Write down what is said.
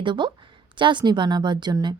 দেবো চাশনি বানাবার জন্যে।